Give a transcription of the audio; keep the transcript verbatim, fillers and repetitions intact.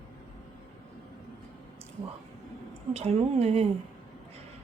와, 잘 먹네.